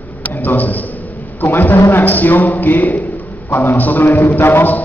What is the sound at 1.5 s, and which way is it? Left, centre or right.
A man's voice, left.